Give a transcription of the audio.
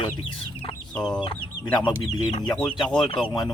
So, hindi na ako magbibigay ng Yakult, Yakult o kung ano.